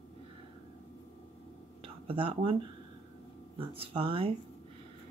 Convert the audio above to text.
Top of that one, that's 5.